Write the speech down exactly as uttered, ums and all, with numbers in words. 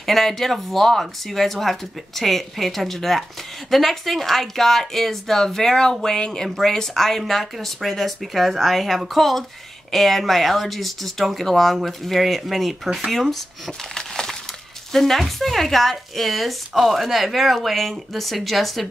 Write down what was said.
And I did a vlog, so you guys will have to pay, pay attention to that. The next thing I got is the Vera Wang Embrace. I am not going to spray this because I have a cold and my allergies just don't get along with very many perfumes. The next thing I got is, oh, and that Vera Wang, the suggested